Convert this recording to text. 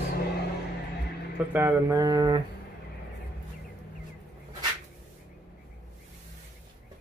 Put that in there.